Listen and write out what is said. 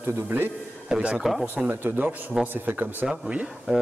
De blé, avec 50% de malt d'orge, souvent c'est fait comme ça. Oui.